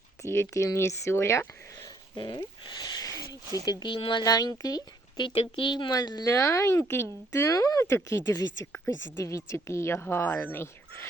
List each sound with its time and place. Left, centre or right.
0.2 s speech: left
2.1 s speech: left
4.2 s speech: left
5.2 s a woman's voice: left
6.2 s speech: left
7.9 s speech: left